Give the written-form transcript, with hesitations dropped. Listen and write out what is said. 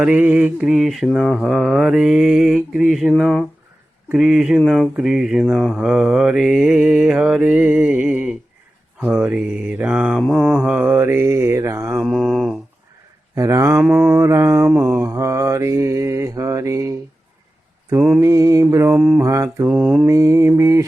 Hare Krishna Hare Krishna Krishna Krishna Hare Hare, Hare Ram Hare Ram Ram Ram Hare Hare. তুমি ব্রহ্মা তুমি।